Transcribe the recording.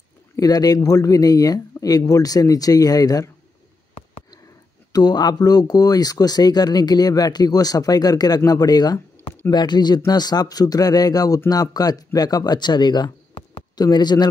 इधर 1 वोल्ट भी नहीं है, 1 वोल्ट से नीचे ही है इधर। तो आप लोगों को इसको सही करने के लिए बैटरी को सफाई करके रखना पड़ेगा। बैटरी जितना साफ़ सुथरा रहेगा उतना आपका बैकअप अच्छा देगा। तो मेरे चैनल।